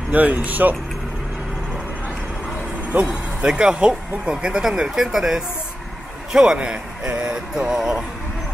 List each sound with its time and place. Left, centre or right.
0.1 s speech: right
2.9 s speech: right
3.3 s speech: centre